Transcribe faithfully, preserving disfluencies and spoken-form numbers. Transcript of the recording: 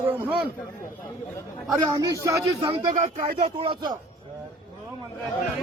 म्हणून. अरे, अमित शहाजी सांगतो का कायदा तोडायचा?